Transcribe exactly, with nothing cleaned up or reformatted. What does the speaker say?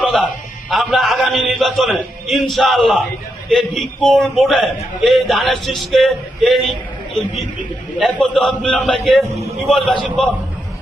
আমরা আগামী নির্বাচনে ইনশাআল্লাহ এই বিপুল ভোটে এই ধানের শীষকে, এই একমাত্র হক মিলন ভাইকে টিউবওয়েলবাসীর।